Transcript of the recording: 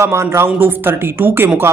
मान round of 32 के मुकाबले।